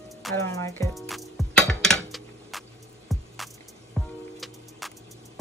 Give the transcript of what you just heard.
I don't like it.